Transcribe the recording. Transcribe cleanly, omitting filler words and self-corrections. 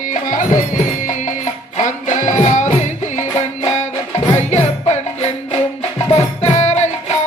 மலை. அந்த ஆதிசிவன் மகன் ஐயப்பன் என்றும் பக்தரை.